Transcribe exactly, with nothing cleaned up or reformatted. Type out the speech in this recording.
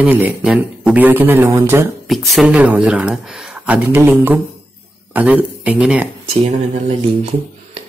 പറഞ്ഞില്ലേ, ഞാൻ ഉപയോഗിക്കുന്ന ലോഞ്ചർ പിക്സലിന്റെ ലോഞ്ചറാണ്. അതിന്റെ ലിങ്കും അത് എങ്ങനെ ചെയ്യണമെന്നുള്ള ലിങ്കും.